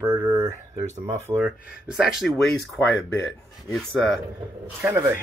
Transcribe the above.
Inverter, there's the muffler. This actually weighs quite a bit. It's kind of a